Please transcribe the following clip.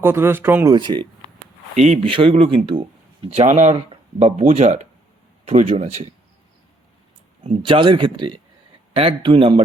কতটা স্ট্রং রয়েছে, এই বিষয়গুলো কিন্তু জানার বা বোঝার প্রয়োজন আছে। যাদের ক্ষেত্রে 1-2 নাম্বার।